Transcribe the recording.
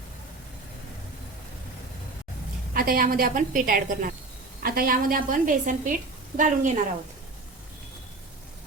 आता यामध्ये आपण पीठ ॲड करणार. आता यामध्ये आपण बेसन पीठ घालून घेणार आहोत.